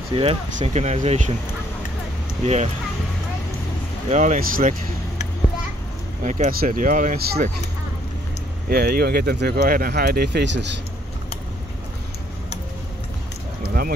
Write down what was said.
See that? Synchronization. Yeah. Y'all ain't slick. Like I said, y'all ain't slick. Yeah, you're gonna get them to go ahead and hide their faces. Well, I'm gonna